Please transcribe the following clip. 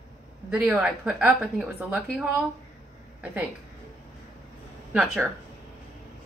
Video I put up, I think it was a Lucky Haul, I think. Not sure.